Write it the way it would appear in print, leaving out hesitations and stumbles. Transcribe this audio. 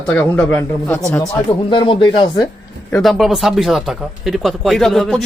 টাকা হুন্ডা ব্র্যান্ডের মধ্যে কম দাম। আর একটা হুন্ডার মধ্যে এটা আছে, এটার দাম পড়বে 26,000 টাকা। এটা কত কয় কিলো হবে? এটা আপনার 25।